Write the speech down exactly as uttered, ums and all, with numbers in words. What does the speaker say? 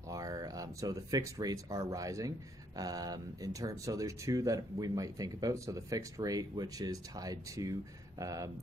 Are um, so the fixed rates are rising. Um, in terms, so there's two that we might think about. So the fixed rate, which is tied to um,